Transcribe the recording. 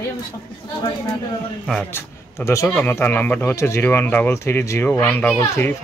আচ্ছা, তো দর্শক, আমার তার নাম্বারটা হচ্ছে 013301335।